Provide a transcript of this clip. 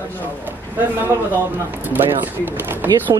Sir number बताओ अपना। भैया ये सोनी।